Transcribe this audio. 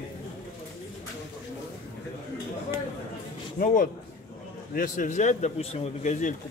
Ну вот, если взять, допустим, вот газельку.